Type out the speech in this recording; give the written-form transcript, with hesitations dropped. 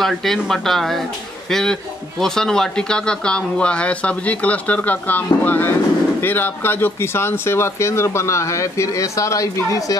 लालटेन बटा है, फिर पोषण वाटिका का काम हुआ है, सब्जी क्लस्टर का काम हुआ है, फिर आपका जो किसान सेवा केंद्र बना है, फिर SRI विधि से।